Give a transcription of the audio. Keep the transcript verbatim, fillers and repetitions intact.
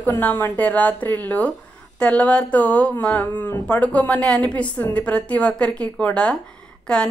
పడుకున్నామంటే రాత్రిళ్ళు తెల్లవారితో పడుకోమని అనిపిస్తుంది ప్రతి ఒక్కరికి కూడా. కానీ.